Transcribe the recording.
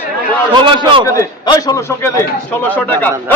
1600 KG, এই 1600 KG, 1600 টাকা।